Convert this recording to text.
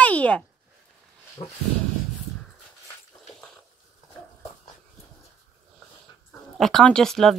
I can't just love.